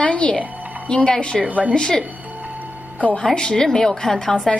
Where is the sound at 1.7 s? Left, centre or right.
Left.